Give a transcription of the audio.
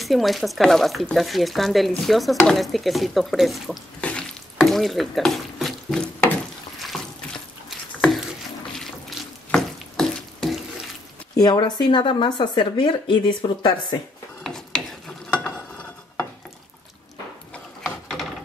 Estas calabacitas y están deliciosas con este quesito fresco, muy ricas. Y ahora sí, nada más a servir y disfrutarse.